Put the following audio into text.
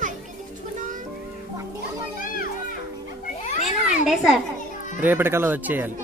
నేను one day sir. రేపటికల్లా వచ్చేయాలి.